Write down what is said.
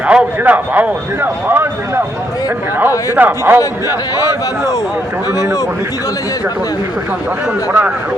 জিন্দাবাদ, জিন্দাবাদ। তরুণীর উপর নিষ্ঠুর নির্যাতন, নিষ্পেষণ, ধর্ষণ করা।